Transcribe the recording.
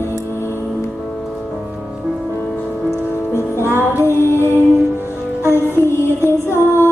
Without him, I feel there's